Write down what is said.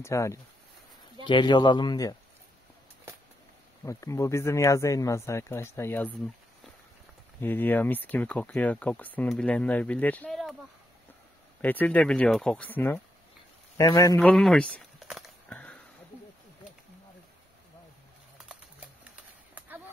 Çağırıyor. Gel yolalım diyor. Bakın bu bizim yaz elması arkadaşlar, yazın. Geliyor, mis gibi kokuyor. Kokusunu bilenler bilir. Merhaba. Betül de biliyor kokusunu. Hemen bulmuş.